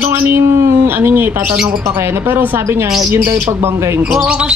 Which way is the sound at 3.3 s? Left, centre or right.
Right.